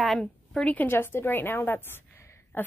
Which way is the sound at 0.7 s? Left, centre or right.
Left.